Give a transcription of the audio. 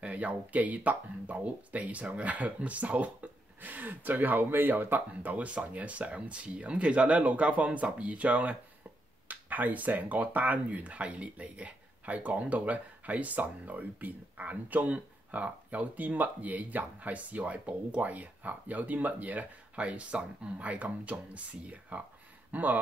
又既得唔到地上嘅享受，最後尾又得唔到神嘅賞賜。咁其實咧，路加福音12章咧係成個單元系列嚟嘅，係講到咧喺神裏邊眼中嚇有啲乜嘢人係視為寶貴嘅嚇，有啲乜嘢咧係神唔係咁重視嘅嚇。咁啊。